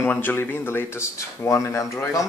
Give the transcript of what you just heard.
One Jelly Bean, the latest one in Android.